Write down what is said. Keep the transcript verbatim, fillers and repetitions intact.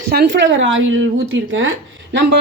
Sunflower oil ஊற்றிருக்கேன். நம்ம.